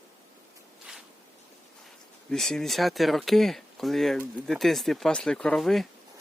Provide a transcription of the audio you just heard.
80-ті роки, коли я в дитинстві пасли корови,